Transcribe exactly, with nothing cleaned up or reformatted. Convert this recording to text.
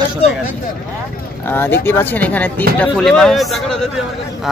দেখতে পাচ্ছেন এখানে তিনটা ফলি মাছ।